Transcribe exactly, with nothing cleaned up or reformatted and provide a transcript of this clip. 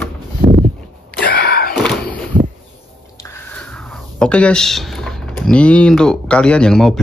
Ya. Oke guys, ini untuk kalian yang mau beli.